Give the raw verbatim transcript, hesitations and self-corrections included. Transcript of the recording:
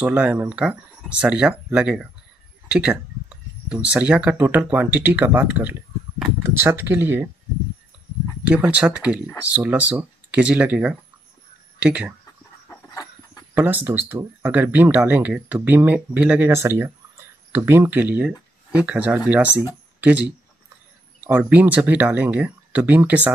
सोलह M M का सरिया लगेगा। ठीक है, तो सरिया का टोटल क्वांटिटी का बात कर ले तो छत के लिए, केवल छत के लिए सोलह सौ के जी लगेगा। ठीक है, प्लस दोस्तों अगर बीम डालेंगे तो बीम में भी लगेगा सरिया, तो बीम के लिए एक हज़ार बिरासी के जी, और बीम जब भी डालेंगे तो बीम के साथ।